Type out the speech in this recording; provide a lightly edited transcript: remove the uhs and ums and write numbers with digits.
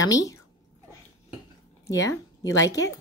Yummy? Yeah? You like it?